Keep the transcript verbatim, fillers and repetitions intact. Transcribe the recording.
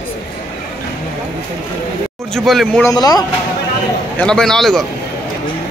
కూర్చుపల్లి మూడు వందల ఎనభై నాలుగు.